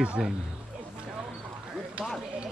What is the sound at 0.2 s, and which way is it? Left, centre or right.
Speech, centre.